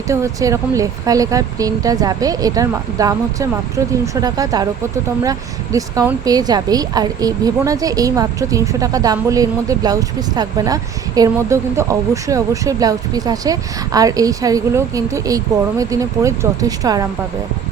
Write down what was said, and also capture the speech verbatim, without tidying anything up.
হচ্ছে এরকম লেখা লেখা প্রিন্টটা যাবে। এটার দাম হচ্ছে মাত্র তিনশো টাকা, তার উপর তো তোমরা ডিসকাউন্ট পেয়ে যাবেই। আর এই ভেবো না যে এই মাত্র তিনশো টাকা দাম বলে এর মধ্যে ব্লাউজ পিস থাকবে না, এর মধ্যেও কিন্তু অবশ্যই অবশ্যই ব্লাউজ পিস আছে। আর এই শাড়িগুলোও কিন্তু এই গরমের দিনে পরে যথেষ্ট আরাম পাবে।